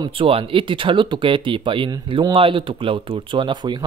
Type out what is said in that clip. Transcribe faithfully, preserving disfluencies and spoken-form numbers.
Chuan i ti tha lutuk e tih pahin lungngai lutuk lo tur chuan a fuih.